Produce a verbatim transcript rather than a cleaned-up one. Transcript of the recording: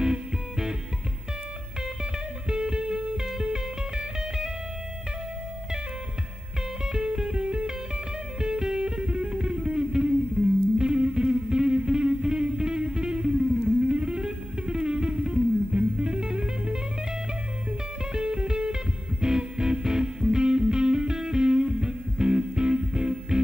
(no speech)